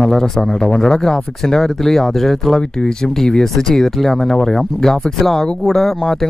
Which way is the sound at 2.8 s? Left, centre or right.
Centre.